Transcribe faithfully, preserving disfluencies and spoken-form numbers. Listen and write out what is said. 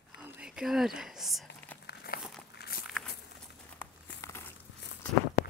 Oh my goodness.